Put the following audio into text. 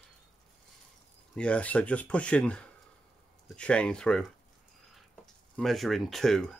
Yeah, so just pushing the chain through, measuring 2.